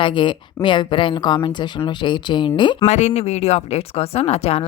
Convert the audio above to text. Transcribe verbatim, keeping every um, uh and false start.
అలాగే మీ అభిప్రాయాలను కామెంట్ సెక్షన్లో షేర్ చేయండి. మరిన్ని వీడియో అప్డేట్స్ కోసం నా ఛానల్.